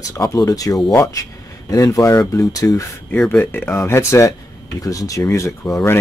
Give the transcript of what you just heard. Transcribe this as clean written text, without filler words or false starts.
It's uploaded to your watch, and then via Bluetooth earbud headset, you can listen to your music while running.